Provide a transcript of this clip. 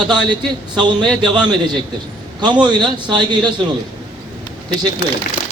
Adaleti savunmaya devam edecektir. Kamuoyuna saygıyla sunulur. Teşekkür ederim.